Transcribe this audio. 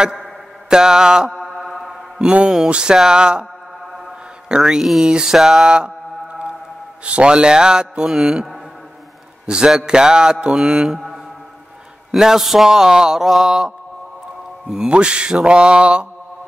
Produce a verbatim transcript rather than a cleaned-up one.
Hatta, Musa, Isa, Salatun, Zakatun, Nasara, Bushra.